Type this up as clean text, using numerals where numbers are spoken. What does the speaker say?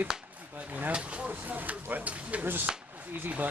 Easy button, you know? What? There's a easy button.